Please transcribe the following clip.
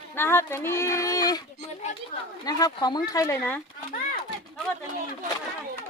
นะครับ จะมีนะครับ ของเมืองไทยเลยนะ แล้วก็จะมี